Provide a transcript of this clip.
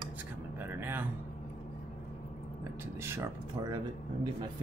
It's coming better now. Back to the sharper part of it. I'm getting my